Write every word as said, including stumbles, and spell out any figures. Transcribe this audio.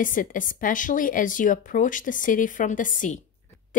Miss it, especially as you approach the city from the sea.